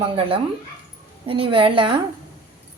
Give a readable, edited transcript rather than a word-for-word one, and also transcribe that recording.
మంగళం. నేను ఈవేళ.